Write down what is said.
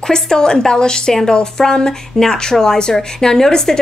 Crystal embellished sandal from Naturalizer. Now notice the